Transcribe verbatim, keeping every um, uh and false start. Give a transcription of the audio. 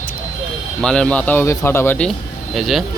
মালের মাথা হবে ফাটাফাটি, এই যে।